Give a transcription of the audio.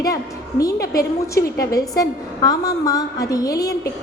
நீண்ட பெருமூச்சு விட்ட வில்சன், ஆமாம்மா, அது ஏலியன்.